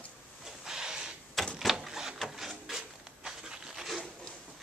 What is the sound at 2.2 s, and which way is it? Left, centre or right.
Rub, centre.